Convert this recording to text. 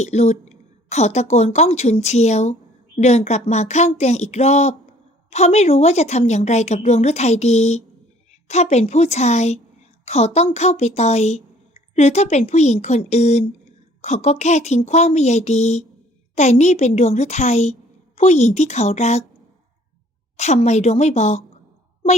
หลุด เขาตะโกนก้องฉุนเฉียว เดินกลับมาข้างเตียงอีกรอบ เพราะไม่รู้ว่าจะทำอย่างไรกับดวงฤทัยดี ถ้าเป็นผู้ชาย เขาต้องเข้าไปต่อย หรือถ้าเป็นผู้หญิงคนอื่น เขาก็แค่ทิ้งขว้างไม่ใยดี แต่นี่เป็นดวงฤทัยผู้หญิงที่เขารัก ทำไมดวงไม่บอก ไม่